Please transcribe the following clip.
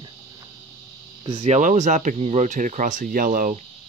Because yellow is up, it can rotate across a yellow.